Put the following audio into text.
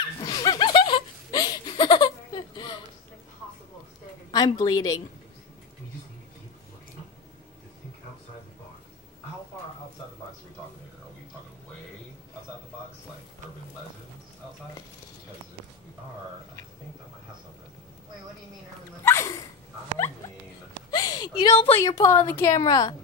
I'm bleeding. We just need to keep looking, to think outside the box. How far outside the box are we talking here? Are we talking way outside the box, like urban legends outside? Because if we are, I think I might have something. Wait, what do you mean urban legends? I mean... You don't put your paw on the camera.